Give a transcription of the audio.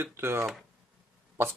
Поскольку